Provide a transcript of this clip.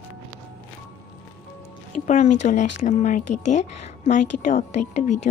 এরপর আমি চলে আসলাম মার্কেটে। মার্কেটে অত একটা ভিডিও।